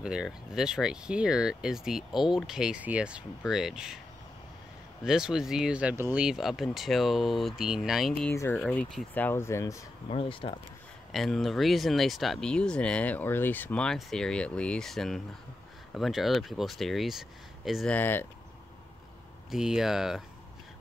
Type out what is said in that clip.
Over there. This right here is the old KCS bridge. This was used, I believe, up until the 90s or early 2000s. Marley, stop. And the reason they stopped using it, or at least my theory at least, and a bunch of other people's theories, is that the